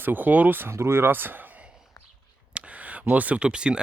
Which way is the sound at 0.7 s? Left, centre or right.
Right.